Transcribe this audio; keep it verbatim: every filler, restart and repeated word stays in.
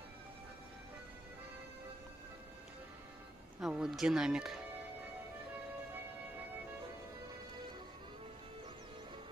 А вот динамик.